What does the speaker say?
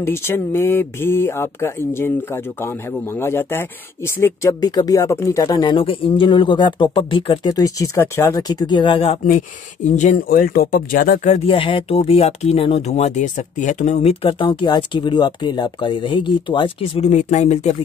Condition में भी आपका इंजन का जो काम है वो मांगा जाता है। इसलिए जब भी कभी आप अपनी टाटा नैनो के इंजन ऑयल को अगर आप टॉपअप भी करते हैं तो इस चीज़ का ख्याल रखिए, क्योंकि अगर आपने engine oil top up ज़्यादा कर दिया है तो भी आपकी नैनो धुआं दे सकती है। तो मैं उम्मीद करता हूं कि आज की वीडियो आपके लिए लाभकारी रहेगी। तो आज की इस वीडियो में इतना ही, मिलते हैं।